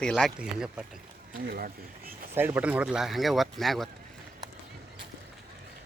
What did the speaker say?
Lock ತೆಗಿ ಹಂಗೆ ಪಟ್ಟ. ಹಂಗೆ ಲಾಕ್. ಸೈಡ್ ಬಟನ್ ಹೊಡೆದ್ಲ, ಹಂಗೆ ಒತ್ತು, ಮ್ಯಾಗ ಒತ್ತು.